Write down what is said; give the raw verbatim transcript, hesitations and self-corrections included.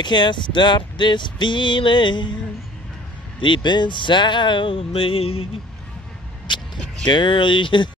Can't stop this feeling deep inside of me. Girl, you